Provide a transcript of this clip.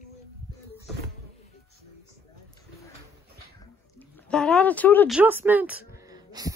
That attitude adjustment.